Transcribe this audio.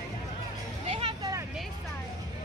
They have that at Bayside.